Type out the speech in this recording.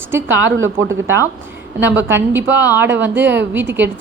Car உள்ள போட்டுக்கிட்டான். நம்ம கண்டிப்பாக ஆடை வந்து வீட்டுக்கு எடுத்து.